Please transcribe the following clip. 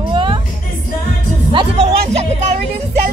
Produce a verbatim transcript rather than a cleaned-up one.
Not even one tropical rhythm.